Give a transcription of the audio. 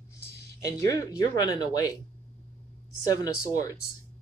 And you're running away. Seven of Swords.